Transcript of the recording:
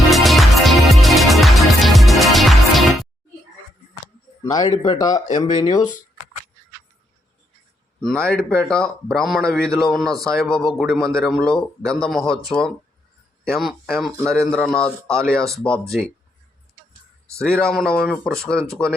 Naidupeta MB news. Naidupeta బ్రాహ్మణ వీధిలో ఉన్న సాయిబాబా గుడి మందిరంలో గంధ మహోత్సవం. MM Narendranath alias Babji. శ్రీరామనవమి పురస్కరించుకొని.